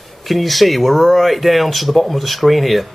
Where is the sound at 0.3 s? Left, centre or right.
Centre.